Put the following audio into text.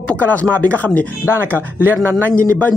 Classement bi nga xam ne daanaka leer na naññ ni ba.